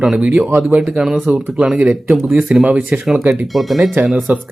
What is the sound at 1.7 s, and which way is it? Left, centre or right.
Speech, right.